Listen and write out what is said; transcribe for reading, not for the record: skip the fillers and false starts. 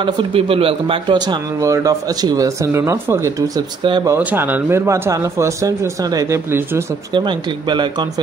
Wonderful people, welcome back to our channel World of Achievers, and do not forget to subscribe our channel. మీరు మా channel first time చూసినట్టయితే please do subscribe and click bell icon for.